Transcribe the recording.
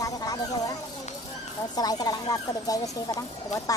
आगे खड़ा देखिए वो और उससे भाई से लड़ाएंगे, आपको दिख जाएगी उसकी भी पता। तो बहुत।